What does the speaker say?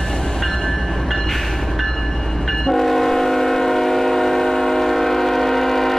(no speech)